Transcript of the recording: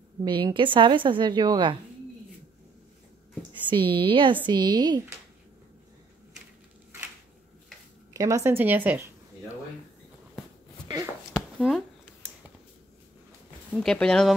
Ven que sabes hacer yoga. Sí, así. ¿Qué más te enseñé a hacer? Mira, güey. ¿Mm? Ok, pues ya nos vamos.